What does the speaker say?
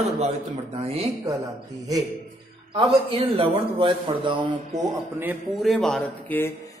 प्रभावित मृदाएं कहलाती है। अब इन लवण प्रभावित मृदाओं को अपने पूरे भारत के